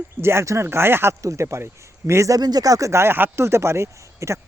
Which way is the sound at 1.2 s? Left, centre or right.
Right.